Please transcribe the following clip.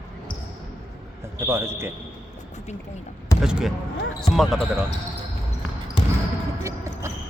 해봐, 해줄게. 구빙뽕이다. 해줄게. 손만 갖다 대라.